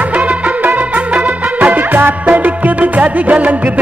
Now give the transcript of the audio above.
அடி காத்தடிக்குது கதி கலங்குது.